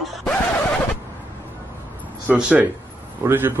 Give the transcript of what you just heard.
So Shay, what is your